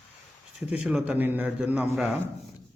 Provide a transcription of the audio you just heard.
স্থিতিশীলতা নির্ণয়ের জন্য আমরা